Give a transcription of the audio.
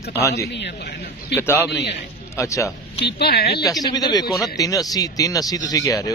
हाँ जी। नहीं है। किताब नहीं है। अच्छा। पीपा है। पैसे भी तो देखो ना, 380 380 तुम कह रहे हो।